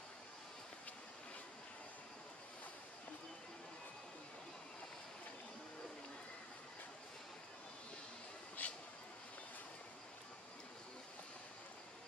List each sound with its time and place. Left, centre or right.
8.6 s vehicle: left